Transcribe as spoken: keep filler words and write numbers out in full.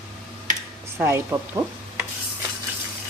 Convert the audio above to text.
సాయిపప్పు.